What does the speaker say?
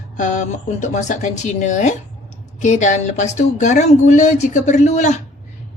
Untuk masakan Cina eh. Okey, dan lepas tu garam gula jika perlulah.